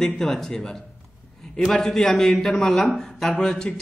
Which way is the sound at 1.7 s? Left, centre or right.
Centre.